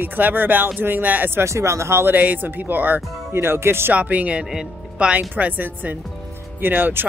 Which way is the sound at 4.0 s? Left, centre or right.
Right.